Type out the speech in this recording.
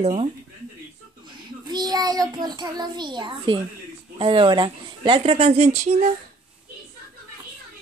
Via e lo portano via. Sì. Allora, l'altra canzoncina?